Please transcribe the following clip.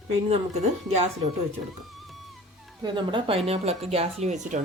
അപ്പോൾ ഇനി നമുക്കിത് ഗ്യാസിലോട്ട് വെച്ച് കൊടുക്കാം. ഇപ്പോൾ നമ്മുടെ പൈനാപ്പിളൊക്കെ ഗ്യാസിൽ വെച്ചിട്ടുണ്ട്.